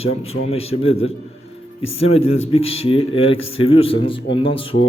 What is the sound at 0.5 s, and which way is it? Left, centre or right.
Speech, left.